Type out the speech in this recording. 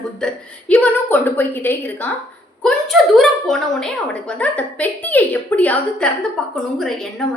புத்தர். இவனும் கொண்டு போய்கிட்டே இருக்கான். கொஞ்சம் தூரம் போன உடனே அவனுக்கு வந்து அந்த பெட்டியை எப்படியாவது திறந்து பார்க்கணுங்கிற எண்ணம்.